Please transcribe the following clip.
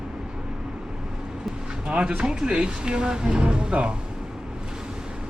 아, 저 송출이 HDMI 보다.